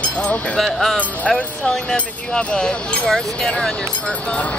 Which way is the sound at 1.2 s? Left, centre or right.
Left.